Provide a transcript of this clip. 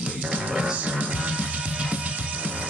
Place.